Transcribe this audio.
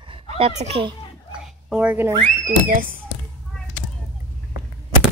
That's okay. We're gonna do this.